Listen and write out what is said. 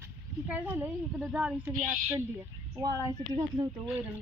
ही काय झालंय, इकडे जाळी सगळी आत कडली आहे, वाळायसाठी घातलं होतं वैरण.